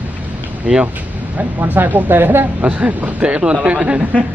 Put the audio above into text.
Nhiều. Đấy, bonsai quốc tế đấy. Bonsai quốc tế luôn.